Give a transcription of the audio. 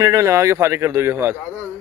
Minute में लगा के फारिग कर दोगे फवाद?